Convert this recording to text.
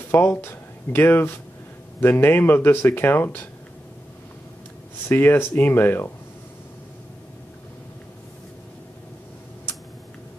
Default, give the name of this account CS email.